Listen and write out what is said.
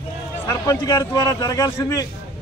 సర్పంచ్ గారి ద్వారా జరగాల్సింది.